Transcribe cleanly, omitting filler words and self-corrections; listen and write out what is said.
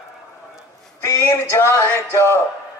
तीन जा हैं जा।